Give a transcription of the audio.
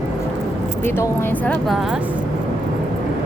Dito ako ngayon sa labas.